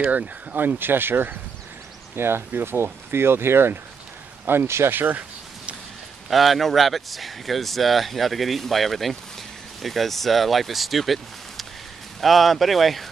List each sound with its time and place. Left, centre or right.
0.1 s speech: right
0.6 s speech: right
2.1 s speech: right
6.3 s speech: centre